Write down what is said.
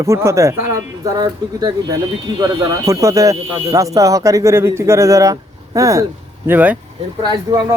ফুটপাতে। যারা যারা টুকিটাকি ভ্যানে বিক্রি করে, যারা ফুটপাতে রাস্তা হকারি করে বিক্রি করে যারা, হ্যাঁ জি ভাই। এর প্রাইস দিব আমরা।